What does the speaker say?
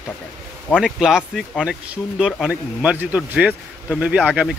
টাকায়। অনেক ক্লাসিক, অনেক সুন্দর, অনেক মার্জিত ড্রেস। তো মেবি আগামী।